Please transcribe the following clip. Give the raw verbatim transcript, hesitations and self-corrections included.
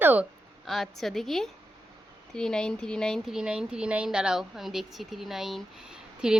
তো আচ্ছা দেখি, three nine three nine three nine three nine, দাঁড়াও আমি দেখছি। Three nine three.